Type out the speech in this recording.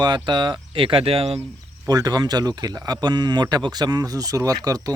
आता एखाद्या poultry form चालू केला, आपण मोठ्या पक्षापासून सुरुवात करतो.